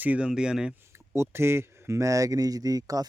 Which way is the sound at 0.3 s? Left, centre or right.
Centre.